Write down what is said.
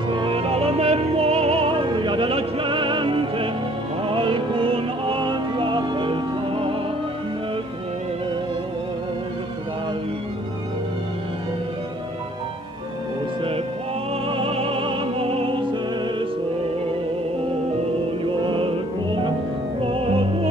Se dalla memoria della gente alcun altra beltà nel cor tra o se fama o se sogno alcun.